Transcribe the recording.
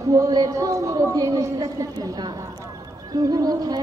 9월에 처음으로 비행을 시작했습니다. 그 후로.